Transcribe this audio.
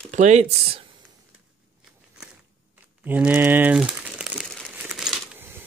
Plates. And then